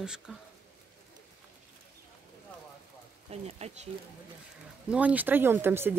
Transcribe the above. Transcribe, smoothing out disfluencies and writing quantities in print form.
Таня, а чьи? Ну, они втроем там сидят.